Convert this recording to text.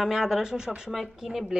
আমি আদা রসুন সবসময় কিনে।